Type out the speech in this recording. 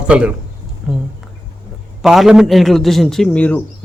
లేడు. పార్లమెంట్ ఎన్నికలు ఉద్దేశించి మీరు.